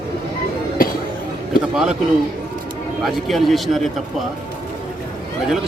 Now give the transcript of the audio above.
గత పాలకులు రాజకీయాలు చేసినారే తప్ప ప్రజలకు.